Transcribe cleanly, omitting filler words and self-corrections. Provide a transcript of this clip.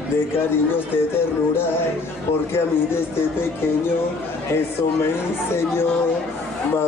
De cariños, de ternura, porque a mí desde pequeño eso me enseñó.